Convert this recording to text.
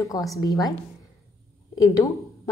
Cos by into.